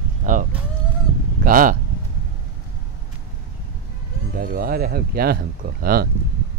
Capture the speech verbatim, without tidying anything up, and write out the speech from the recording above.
आओ का डरवा रहे हो क्या हमको? हाँ।